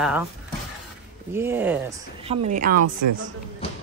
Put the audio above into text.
Yes. How many ounces?